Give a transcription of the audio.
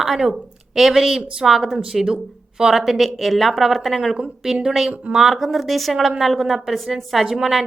അനൂപ് ഏവരെയും സ്വാഗതം ചെയ്തു. ഫോറത്തിന്റെ എല്ലാ പ്രവർത്തനങ്ങൾക്കും പിന്തുണയും മാർഗനിർദ്ദേശങ്ങളും നൽകുന്ന പ്രസിഡന്റ് സജിമോൻ.